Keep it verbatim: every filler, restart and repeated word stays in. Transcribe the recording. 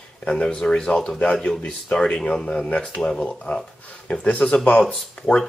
And as a result of that, you'll be starting on the next level up. If this is about sport